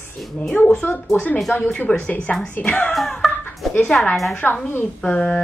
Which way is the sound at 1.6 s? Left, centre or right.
Left.